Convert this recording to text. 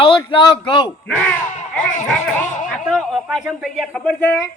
લાવો જ લાવો ઘઉં. આ તો ઓકાશમ થઈ ગયા, ખબર છે?